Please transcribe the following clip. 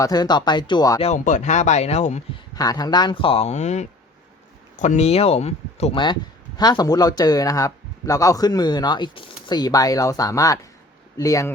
Turn ต่อไปจั่วเดี๋ยวผมเปิด 5 ใบนะครับผมหาทางด้านของ คนนี้ครับผมถูกไหมถ้าสมมุติเราเจอนะครับ เราก็เอาขึ้นมือเนาะอีก 4 ใบเราสามารถ เรียง